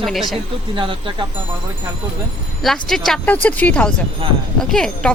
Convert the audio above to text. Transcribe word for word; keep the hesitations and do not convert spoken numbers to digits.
Combination. কিন্তু তিন হাজার টাকা, আপনারা বারবার খেয়াল করবেন। লাস্টের চারটা হচ্ছে থ্রি থাউজেন্ড। হ্যাঁ। ওকে, টপ।